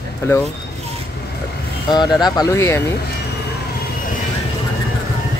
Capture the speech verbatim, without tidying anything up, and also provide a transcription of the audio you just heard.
Hello', অঁ দাদা, পালোহি আমি।